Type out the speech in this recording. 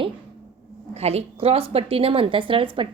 खाली क्रॉस पट्टी न म्हणता सरळच पट्टी.